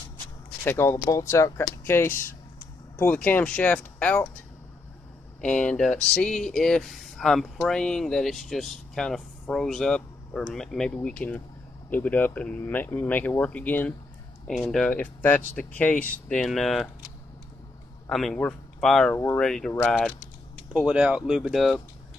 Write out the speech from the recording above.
Take all the bolts out, crack the case, pull the camshaft out, and see if I'm praying that it's just kind of froze up, or maybe we can lube it up and make it work again. And if that's the case, then I mean, we're fire, we're ready to ride. Pull it out, lube it up.